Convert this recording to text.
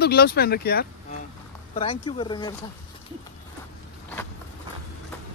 तो ग्लव्स पहन रखे यार, प्रैंक क्यों कर रहे हैं मेरे साथ?